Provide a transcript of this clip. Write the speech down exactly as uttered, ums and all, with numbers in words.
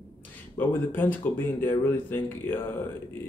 But with the pentacle being there, I really think uh,